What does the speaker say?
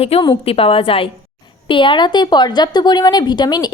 থেকেও মুক্তি পাওয়া যায়। পেয়ারাতে পর্যাপ্ত পরিমাণে ভিটামিন।